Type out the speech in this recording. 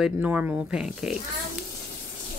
Normal pancakes.